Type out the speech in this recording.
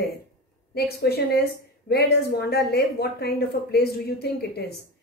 Next question is, where does Wanda live? What kind of a place do you think it is?